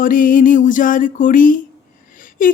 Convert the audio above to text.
এনে উজাড় করি। এ।